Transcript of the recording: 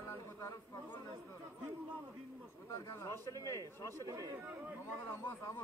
Ko'tarib, спокойно. Ko'tar kallani. Shoshilmang, shoshilmang. Tomog'idan bos, Amur.